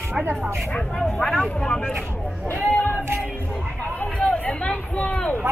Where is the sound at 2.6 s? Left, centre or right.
Left.